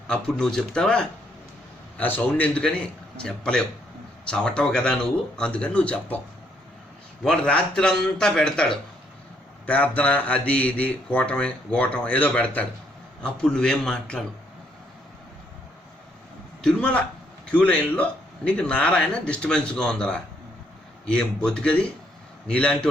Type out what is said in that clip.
అప్పుడు నువ్వు చెప్తావా ఆ సౌండ్ ఎందుకని? చెప్పలేవు, చవటవు కదా నువ్వు, అందుకని నువ్వు చెప్పవు. వాడు రాత్రంతా పెడతాడు ప్రార్థన, అది ఇది కోటమే గోటం ఏదో పెడతాడు. అప్పుడు నువ్వేం మాట్లాడు. తిరుమల క్యూ లైన్లో నీకు నారాయణ డిస్టర్బెన్స్గా ఉందరా, ఏం బతుకది నీలాంటి.